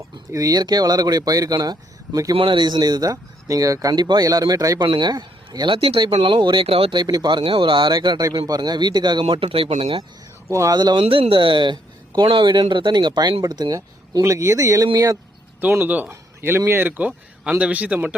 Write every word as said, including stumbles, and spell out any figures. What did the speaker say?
இது இயற்கையாக வளரக்கூடிய பயிருக்கான முக்கியமான ரீசன் இதுதான். நீங்கள் கண்டிப்பாக எல்லாருமே ட்ரை பண்ணுங்கள். எல்லாத்தையும் ட்ரை பண்ணாலும் ஒரு ஏக்கராவது ட்ரை பண்ணி பாருங்கள். ஒரு அரை ஏக்கரா ட்ரை பண்ணி பாருங்கள். வீட்டுக்காக மட்டும் ட்ரை பண்ணுங்கள். அதில் வந்து இந்த கோணா வீடுன்றதை நீங்கள் பயன்படுத்துங்க. உங்களுக்கு எது எளிமையாக தோணுதோ, எளிமையாக இருக்கோ அந்த விஷயத்தை மட்டும்.